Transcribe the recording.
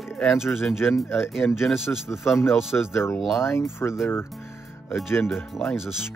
Answers in Genesis. The thumbnail says they're lying for their agenda. Lying is a